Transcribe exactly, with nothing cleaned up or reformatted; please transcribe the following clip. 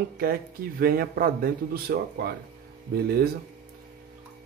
Quer que venha para dentro do seu aquário, beleza?